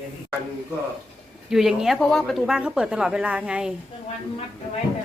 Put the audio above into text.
กันก็ อยู่อย่างเงี้ยเพราะว่าประตูบ้านเขาเปิดตลอดเวลาไง กลางวันมัดเอาไว้แต่